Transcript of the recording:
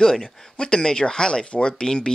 Good, with the major highlight for it being B.